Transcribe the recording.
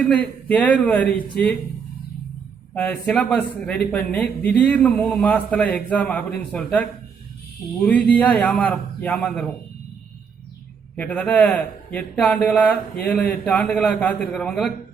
தேர்வு அறிவித்து syllabus ready பண்ணி திடீர்னு 3 மாதத்தில் எக்ஸாம் அப்படின்னு சொல்லிட்டா உறுதியாக ஏமாந்துருவோம். கிட்டத்தட்ட 8 ஆண்டுகளாக 7-8 ஆண்டுகளாக காத்திருக்கிறவங்களை.